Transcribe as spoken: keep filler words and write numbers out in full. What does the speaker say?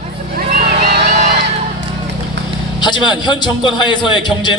하지만 현 정권 하에서의 경제는